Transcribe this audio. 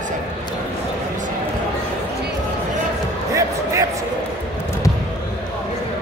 Hips, hips.